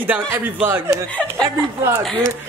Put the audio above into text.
Down every vlog, man. Every vlog, man.